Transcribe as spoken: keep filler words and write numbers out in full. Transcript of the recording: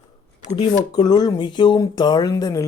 குடிமக்களுள் மிகவும் தாழ்ந்த நிலை.